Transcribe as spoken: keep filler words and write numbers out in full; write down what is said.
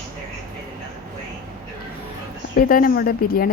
അപ്പോൾ ഇതാ നമ്മുടെ ബിരിയാണി.